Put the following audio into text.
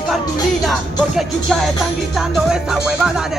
Cartulina, porque chucha están gritando esa huevada de